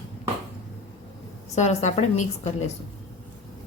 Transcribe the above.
સરસ આપણે મિક્સ કરી લેશું.